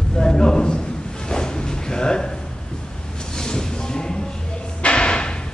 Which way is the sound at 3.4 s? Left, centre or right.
Centre.